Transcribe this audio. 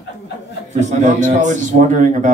For some dead My mom's probably nuts. just wondering about.